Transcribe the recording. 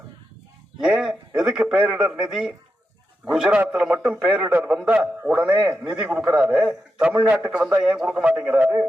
ஏன், எதுக்கு பேரிடர் நிதி? குஜராத்ல மட்டும் பேரிடர் வந்தா உடனே நிதி கொடுக்கறாரு, தமிழ்நாட்டுக்கு வந்தா ஏன் கொடுக்க மாட்டேங்கிறாரு?